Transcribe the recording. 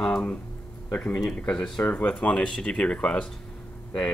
They're convenient because they serve with one HTTP request. They